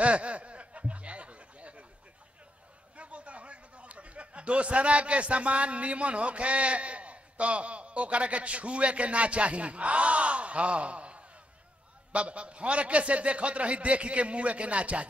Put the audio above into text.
दोसरा के सामान नीमन होखे तो ओकरा के छुए के ना चाही। हाँ बाबा फरके से देखत रही, देख के मुँह के ना चाही।